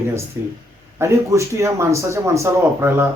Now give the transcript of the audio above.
असतील, अनेक गोष्टी ह्या माणसाच्या माणसाला वापरायला.